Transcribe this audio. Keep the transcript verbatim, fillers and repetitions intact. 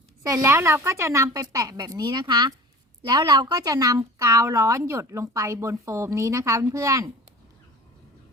เสร็จแล้วเราก็จะนำไปแปะแบบนี้นะคะ แล้วเราก็จะนำกาวร้อนหยดลงไปบนโฟมนี้นะคะเพื่อนๆ